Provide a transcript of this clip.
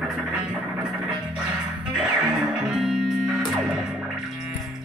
(no speech)